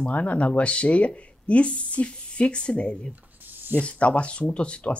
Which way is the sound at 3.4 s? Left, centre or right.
Right.